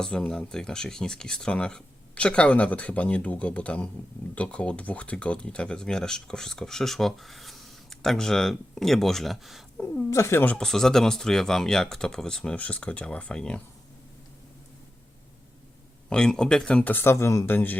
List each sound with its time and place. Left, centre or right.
0.0 s speech: centre
10.1 s speech: left
10.4 s speech: centre
10.7 s speech: centre
16.0 s speech: centre